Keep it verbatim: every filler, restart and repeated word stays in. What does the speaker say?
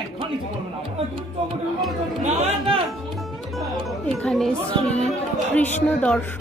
এখানে শ্রী কৃষ্ণ দর্শন।